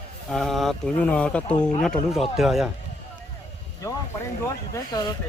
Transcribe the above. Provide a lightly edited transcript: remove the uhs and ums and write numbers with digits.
À, tụi nhau nó có tu nhớ trong lúc rồi thừa ya.